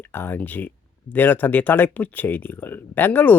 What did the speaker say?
ஆஞ்சி. தினத்தந்தி தலைப்புச் செய்திகள். பெங்களூரு.